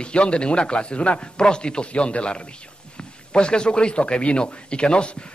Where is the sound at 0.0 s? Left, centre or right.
Left.